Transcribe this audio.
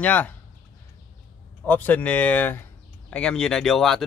Nhá. Option này anh em nhìn này, điều hòa tự.